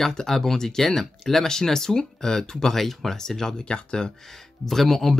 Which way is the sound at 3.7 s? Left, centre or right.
Left.